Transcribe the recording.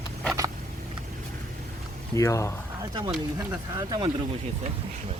이야. 살짝만 여기 횡단 살짝만 들어보시겠어요?